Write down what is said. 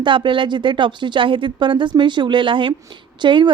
आपल्याला जिथे top stitch आहे तिथपर्यंतच मी शिवलेलं आहे. चेन.